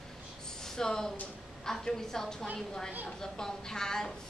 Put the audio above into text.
So after we sell 21 of the foam pads,